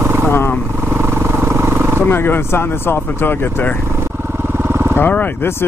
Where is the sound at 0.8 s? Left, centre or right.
Right.